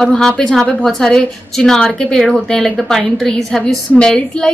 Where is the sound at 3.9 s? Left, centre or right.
Centre.